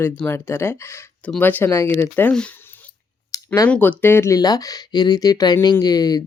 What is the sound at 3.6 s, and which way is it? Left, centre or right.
Speech, centre.